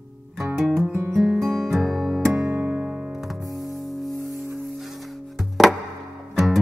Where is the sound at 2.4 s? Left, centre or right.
Right.